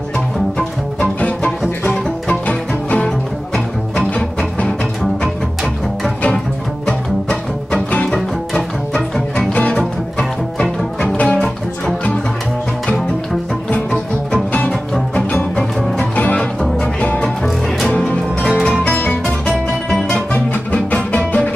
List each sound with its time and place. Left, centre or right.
2.2 s music: left
3.5 s music: centre
6.9 s music: centre
9.4 s music: left
9.8 s music: centre
16.2 s music: left
16.6 s music: centre
18.6 s music: centre